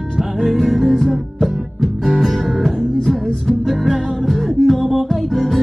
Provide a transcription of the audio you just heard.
Time is up. Rise, rise from the ground. No more hiding.